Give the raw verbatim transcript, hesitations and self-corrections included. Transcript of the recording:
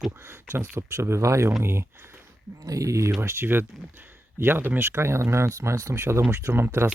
Często przebywają i, i właściwie ja do mieszkania, mając, mając tą świadomość, którą mam teraz,